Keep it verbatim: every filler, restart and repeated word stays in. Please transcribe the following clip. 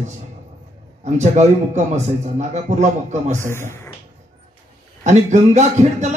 आमच्या गावी मुक्काम असायचा, नागापूरला मुक्काम असायचा आणि गंगाखेड त्याला.